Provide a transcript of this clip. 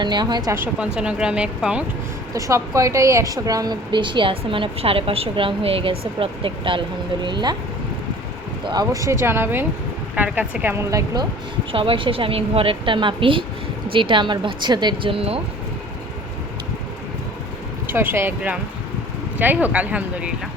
নেওয়া হয় 455 গ্রাম 1 পাউন্ড। তো সব কয়টাই 100 গ্রাম বেশি আছে, মানে 550 গ্রাম হয়ে গেছে প্রত্যেকটা, আলহামদুলিল্লাহ। তো অবশ্যই জানাবেন কার কাছে কেমন লাগলো। সবাই শেষে আমি ঘরেরটা মাপি, যেটা আমার বাচ্চাদের জন্য 601 গ্রাম। যাই হোক, আলহামদুলিল্লাহ।